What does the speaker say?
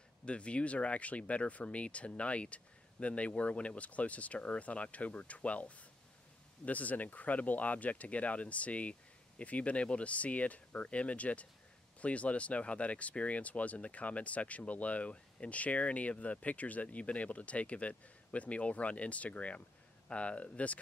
The views are actually better for me tonight than they were when it was closest to Earth on October 12th. This is an incredible object to get out and see. If you've been able to see it or image it, please let us know how that experience was in the comment section below, and share any of the pictures that you've been able to take of it with me over on Instagram. This